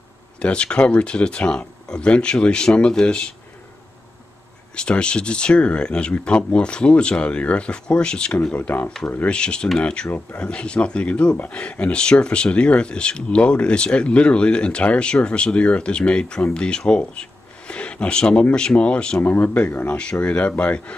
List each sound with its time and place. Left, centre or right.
0.4 s speech: centre
4.7 s speech: centre; by 9.3 s left
9.3 s speech: centre
10.0 s speech: left
19.2 s speech: left
20.0 s speech: centre